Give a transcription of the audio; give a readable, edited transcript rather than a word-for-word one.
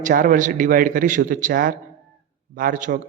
4 વર્ષ ડિવાઈડ કરીશું તો 4 12 ચોક.